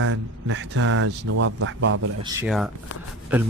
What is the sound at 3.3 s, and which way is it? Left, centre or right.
Speech, centre.